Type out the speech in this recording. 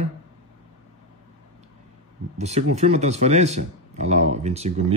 Você confirma a transferência? Olha lá, ó, 25 mil.